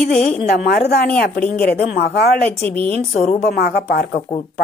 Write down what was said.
இந்த மருதாணி அப்படிங்கிறது மகாலட்சுமியின் சொரூபமாக.